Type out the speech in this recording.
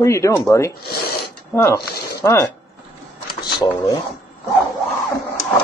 What are you doing, buddy? Oh, hi. Slowly.